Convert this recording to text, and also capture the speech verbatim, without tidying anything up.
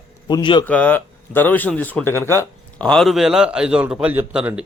పుంజు యొక్క ధర విషయం తీసుకుంటే కనుక ఆరు వేల ఐదు వందల రూపాయలు చెప్తున్నారండి.